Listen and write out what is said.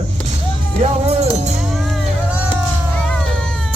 Jawohl.